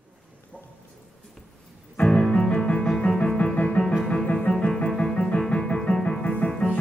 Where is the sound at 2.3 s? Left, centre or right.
Left.